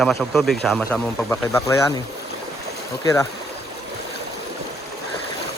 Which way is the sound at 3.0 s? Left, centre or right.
Centre.